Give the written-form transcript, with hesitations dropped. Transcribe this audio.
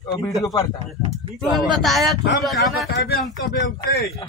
Video पर था। तुम बताया। हम कहाँ बताए, हम तो बेउते।